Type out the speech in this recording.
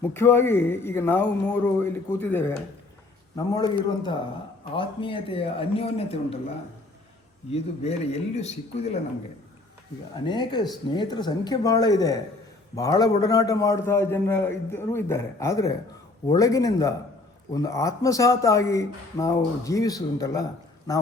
ಮುಖ್ಯವಾಗಿ ಈಗ ನಾವು ಮೂರು ಇಲ್ಲಿ ಕೂತಿದ್ದೇವೆ. ನಮ್ಮೊಳಗೆ ಇರುವಂಥ ಆತ್ಮೀಯತೆಯ ಅನ್ಯೋನ್ಯತೆ ಉಂಟಲ್ಲ, ಇದು ಬೇರೆ ಎಲ್ಲಿಯೂ ಸಿಕ್ಕುವುದಿಲ್ಲ ನಮಗೆ. ಈಗ ಅನೇಕ ಸ್ನೇಹಿತರ ಸಂಖ್ಯೆ ಬಹಳ ಇದೆ, ಬಹಳ ಒಡನಾಟ ಮಾಡ್ತಾ ಜನ ಇದ್ದರೂ ಇದ್ದಾರೆ. ಆದರೆ ಒಳಗಿನಿಂದ ಒಂದು ಆತ್ಮಸಾತ್ತಾಗಿ ನಾವು ಜೀವಿಸುವುದುಂಟಲ್ಲ, ನಾವು.